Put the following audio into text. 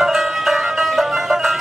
(no speech)